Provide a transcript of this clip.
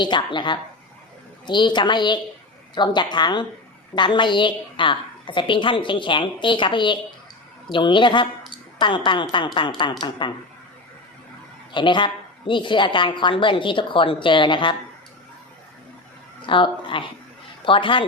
กลับนะครับ ตีกลับมาอีก ลมจากถัง ดันมาอีกสปริงท่านแข็งๆตีกลับไปอีก อย่างนี้นะครับ ปังปังปังปังปังปังปัง เห็นไหมครับ นี่คืออาการค้อนเบิ้ลที่ทุกคนเจอนะครับ เอา พอท่าน